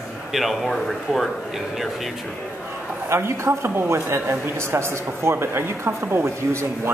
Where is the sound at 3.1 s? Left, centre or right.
Right.